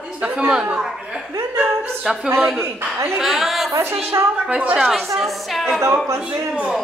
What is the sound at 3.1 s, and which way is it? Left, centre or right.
Speech, centre.